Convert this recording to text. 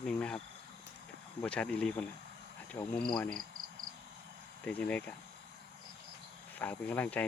นึงนะครับ บ่ชัดอีหลีพุ่นล่ะ อาจจะออกมัวๆ เนี่ย แต่จั่งใดก็ฝากเป็นกำลังใจ